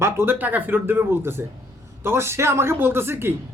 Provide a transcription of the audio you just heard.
বা তোদের টাকা ফেরত দেবে বলতেছে। তখন সে আমাকে বলতেছে কি,